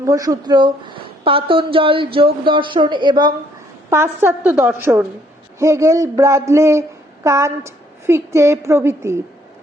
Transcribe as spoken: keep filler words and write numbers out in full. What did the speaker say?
ব্রহ্মসূত্র, পাতঞ্জল যোগ দর্শন এবং পাশ্চাত্য দর্শন, হেগেল, ব্রাডলে, কান্ট, ফিকটে প্রভৃতি।